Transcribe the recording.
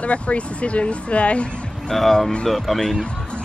The referee's decisions today. Look, I mean,